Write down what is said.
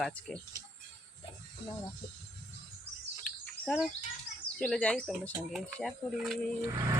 আজকে। চলো চলে যাই, তোমাদের সঙ্গে শেয়ার করি।